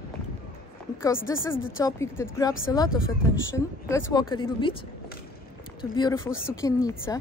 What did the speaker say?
Because this is the topic that grabs a lot of attention. Let's walk a little bit to beautiful Sukiennice.